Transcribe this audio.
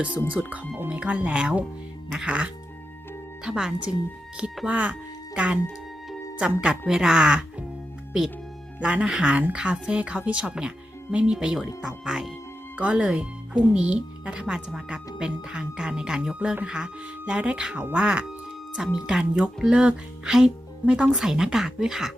ดสูงสุดของโอไมครอนแล้วนะคะ รัฐบาลจึงคิดว่าการ จำกัดเวลา ปิดร้านอาหารคาเฟ่ coffee shop เนี่ยไม่มีประโยชน์อีกต่อไป ก็เลยพรุ่งนี้รัฐบาลจะมากลับเป็นทางการในการยกเลิกนะคะ แล้วได้ข่าวว่า จะมีการยกเลิกให้ไม่ต้องใส่หน้ากากด้วยค่ะ